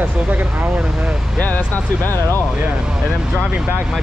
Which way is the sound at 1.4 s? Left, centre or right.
Left.